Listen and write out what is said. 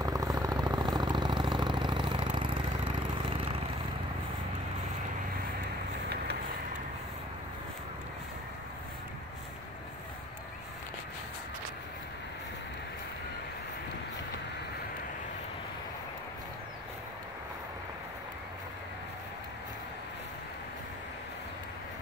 (no speech)